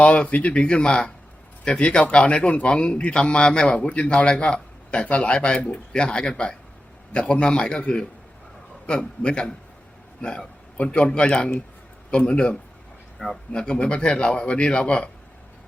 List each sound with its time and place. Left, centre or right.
0.0 s a man's voice: left
13.1 s speech: centre
13.5 s a man's voice: centre